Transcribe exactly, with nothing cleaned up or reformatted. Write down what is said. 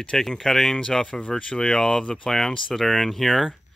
Taking cuttings off of virtually all of the plants that are in here.